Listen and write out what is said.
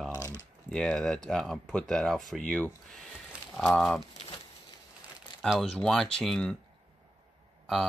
Yeah, that I put that out for you. I was watching.